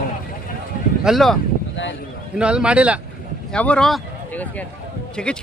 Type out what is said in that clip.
ಅಲ್ಲೋ ಇನ್ನು ಅಲ್ಲಿ ಮಾಡಿಲ್ಲ. ಯಾವೂರು? ಚಿಕಿತ್ಸೆ.